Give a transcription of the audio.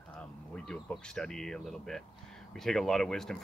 We do a book study a little bit. We take a lot of wisdom.